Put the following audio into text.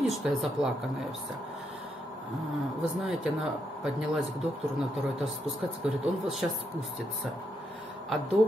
Что я заплаканная вся. Вы знаете, она поднялась к доктору на второй этаж спускаться, говорит, он вот сейчас спустится. А